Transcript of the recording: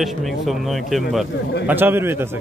5000 сомдон кем бар. Канчага бербей атасың?